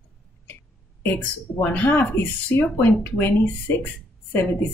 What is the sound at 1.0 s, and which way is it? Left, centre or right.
Speech, left.